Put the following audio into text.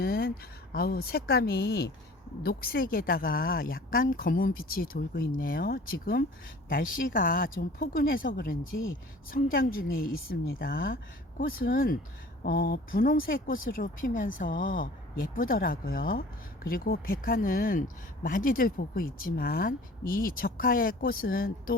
아우, 색감이 녹색에다가 약간 검은 빛이 돌고 있네요. 지금 날씨가 좀 포근해서 그런지 성장 중에 있습니다. 꽃은 분홍색 꽃으로 피면서 예쁘더라고요. 그리고 백화는 많이들 보고 있지만 이 적화의 꽃은 또